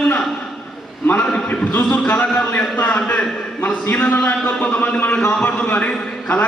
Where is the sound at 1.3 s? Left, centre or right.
Centre.